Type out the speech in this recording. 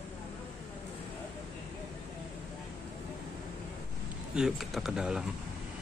Yuk kita ke dalam.